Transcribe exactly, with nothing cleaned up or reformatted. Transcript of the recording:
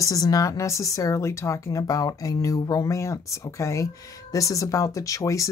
This is not necessarily talking about a new romance, okay? This is about the choices.